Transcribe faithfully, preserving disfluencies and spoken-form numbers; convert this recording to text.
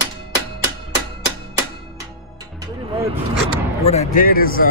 Pretty much what I did is uh,